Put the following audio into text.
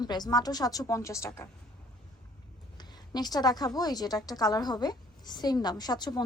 Price মাত্র 750 টাকা। নেক্সটটা দেখাবো, এই যেটা একটা কালার হবে, সেম দাম 750।